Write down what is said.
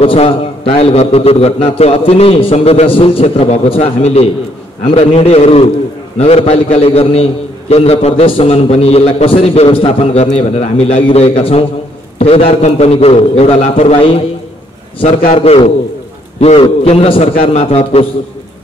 छ टायल घरको दुर्घटना, त्यो अति नै संवेदनशील क्षेत्र भएको छ। हामीले हाम्रा निर्णयहरू नगरपालिकाले गर्ने, केन्द्र प्रदेशसम्म पनि यसलाई कसरी व्यवस्थापन गर्ने भनेर हामी लागिरहेका छौँ। ठेकेदार कम्पनीको एउटा लापरवाही, सरकारको यो केन्द्र सरकार मातहतको।